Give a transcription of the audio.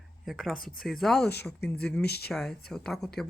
Якраз оцей залишок, він вміщається. Отак от я.